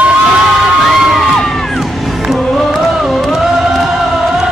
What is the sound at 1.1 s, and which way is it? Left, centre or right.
Music, centre.